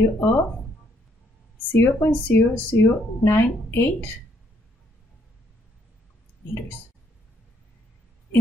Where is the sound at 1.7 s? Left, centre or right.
Left.